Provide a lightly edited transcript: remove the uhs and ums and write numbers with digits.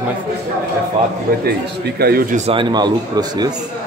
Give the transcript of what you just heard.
Mas é fato que vai ter isso. Fica aí o design maluco pra vocês.